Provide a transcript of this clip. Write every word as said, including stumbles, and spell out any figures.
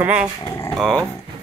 Come on. Oh.